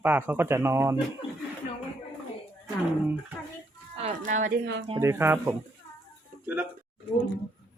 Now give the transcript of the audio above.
ป้าเขาก็จะนอน สวัสดีค่ะ สวัสดีครับผม